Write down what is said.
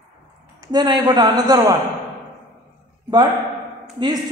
Then I got another one, but these